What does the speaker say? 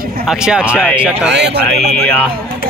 Akshay Akshay Akshay.